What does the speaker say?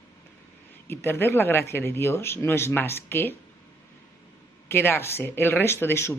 Y perder la gracia de Dios no es más que quedarse el resto de su